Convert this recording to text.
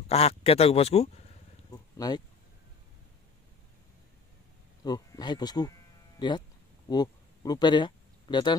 Kaget aku bosku. Naik. Naik bosku. Lihat. Wow, luper ya. Kelihatan.